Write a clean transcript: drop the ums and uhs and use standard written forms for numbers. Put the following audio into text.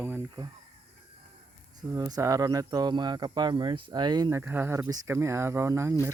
Ko. So sa araw na ito, mga ka-farmers, ay nagha-harvest kami araw ng.